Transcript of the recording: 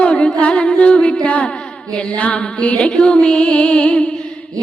கலந்து விட்டால் எல்லாம் கிடைக்குமே.